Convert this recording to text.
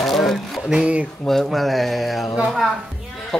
นี่เมิร์กมาแล้ว